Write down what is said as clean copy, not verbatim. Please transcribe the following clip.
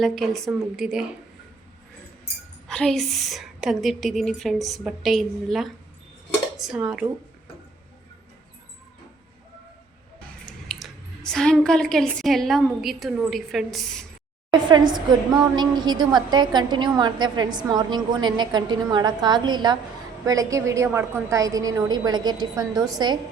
ಎಲ್ಲ ಕೆಲಸ ಮುಗ್ದಿದೆ. ರೈಸ್ ತೆಗ್ದಿಟ್ಟಿದ್ದೀನಿ ಫ್ರೆಂಡ್ಸ್, ಬಟ್ಟೆ ಇಲ್ಲ, ಸಾರು. ಸಾಯಂಕಾಲ ಕೆಲಸ ಎಲ್ಲ ಮುಗೀತು ನೋಡಿ friends. Friends, good morning. ಇದು ಮತ್ತೆ ಕಂಟಿನ್ಯೂ ಮಾಡಿದೆ ಫ್ರೆಂಡ್ಸ್. ಮಾರ್ನಿಂಗು ನಿನ್ನೆ ಕಂಟಿನ್ಯೂ ಮಾಡೋಕ್ಕಾಗಲಿಲ್ಲ. ಬೆಳಗ್ಗೆ ವಿಡಿಯೋ ಮಾಡ್ಕೊತಾ ಇದ್ದೀನಿ ನೋಡಿ. ಬೆಳಗ್ಗೆ ಟಿಫನ್ ದೋಸೆ.